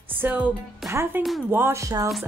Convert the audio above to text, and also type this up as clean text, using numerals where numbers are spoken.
So having wall shelves